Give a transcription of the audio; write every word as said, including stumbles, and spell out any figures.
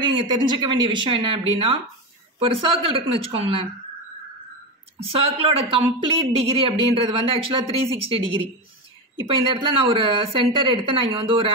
நீங்கள் தெரிஞ்சுக்க வேண்டிய விஷயம் என்ன அப்படின்னா, ஒரு சர்க்கிள் இருக்குன்னு வச்சுக்கோங்களேன். சர்க்கிளோட கம்ப்ளீட் டிகிரி அப்படின்றது வந்து ஆக்சுவலாக three sixty degree. இப்போ இந்த இடத்துல நான் ஒரு சென்டர் எடுத்து நான் இங்கே வந்து ஒரு